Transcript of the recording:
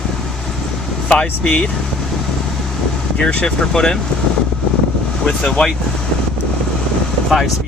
5-speed gear shifter put in with the white 5-speed.